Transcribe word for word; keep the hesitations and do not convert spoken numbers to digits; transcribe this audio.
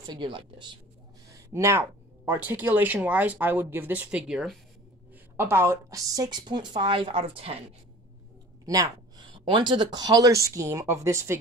Figure like this. Now, articulation-wise, I would give this figure about a six point five out of ten. Now, onto the color scheme of this figure.